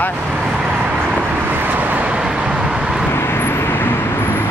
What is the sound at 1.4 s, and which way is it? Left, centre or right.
Vehicle, right.